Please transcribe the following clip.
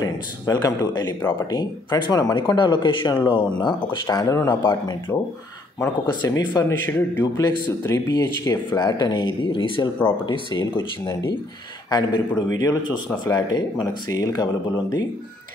Friends, welcome to Eli Property. Friends, మన మణికొండ లొకేషన్లో ఉన్న ఒక స్టాండర్డ్ అపార్ట్మెంట్లో మనకు ఒక semi furnished duplex 3 BHK flat అనేది రీసేల్ ప్రాపర్టీ సేల్కి వచ్చిందండి. అండ్ మీరు ఇప్పుడు వీడియోలో చూస్తున్న ఫ్లాటే మనకు సేల్కి అవైలబుల్ ఉంది.